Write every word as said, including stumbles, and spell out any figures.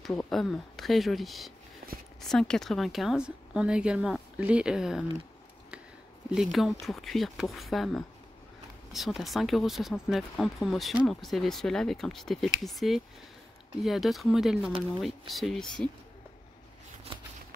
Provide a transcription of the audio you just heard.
Pour hommes, très joli, cinq quatre-vingt-quinze. On a également les, euh, les gants pour cuir pour femmes. Ils sont à cinq euros soixante-neuf en promotion. Donc vous avez ceux-là avec un petit effet plissé. Il y a d'autres modèles normalement, oui, celui-ci.